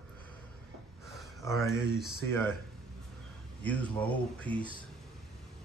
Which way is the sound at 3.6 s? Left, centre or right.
Centre.